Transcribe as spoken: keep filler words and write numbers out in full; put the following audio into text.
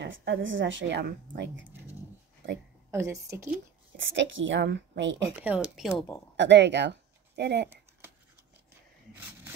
Oh, this is actually, um, like, like. Oh, is it sticky? It's sticky. Um, wait. Or peel peelable. Oh, there you go. Did it.